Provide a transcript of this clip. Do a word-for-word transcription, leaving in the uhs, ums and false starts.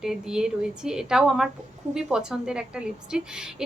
দিয়ে রয়েছি। এটাও আমার খুবই পছন্দের একটা লিপস্টিক।